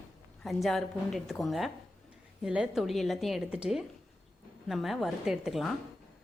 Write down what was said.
5-6 பூண்டு எடுத்துக்கோங்க. இதில் தொலி எல்லாத்தையும் எடுத்துகிட்டு நம்ம வறுத்து எடுத்துக்கலாம்.